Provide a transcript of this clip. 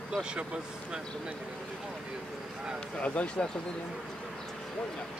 Lassabb az nem tudom, mennyire van. Azzal is lehet az.